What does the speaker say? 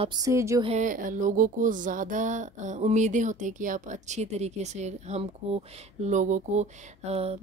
आपसे जो है लोगों को ज़्यादा उम्मीदें होती हैं कि आप अच्छी तरीके से हमको लोगों को।